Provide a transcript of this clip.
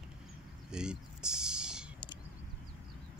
8.